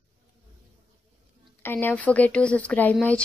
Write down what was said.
And never forget to subscribe my